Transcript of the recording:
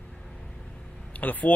The